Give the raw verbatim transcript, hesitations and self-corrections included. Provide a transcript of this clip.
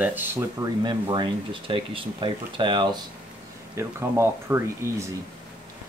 That slippery membrane, just take you some paper towels. It'll come off pretty easy.